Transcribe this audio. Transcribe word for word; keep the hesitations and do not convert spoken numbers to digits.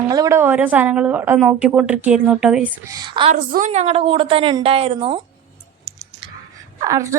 ഞങ്ങളിവിടെ ഓരോ സാധനങ്ങൾ നോക്കിക്കൊണ്ടിരിക്കുകയായിരുന്നു കേട്ടോ ഗൈസ്. അർസും ഞങ്ങളുടെ കൂടെ തന്നെ ഉണ്ടായിരുന്നു. അർസു.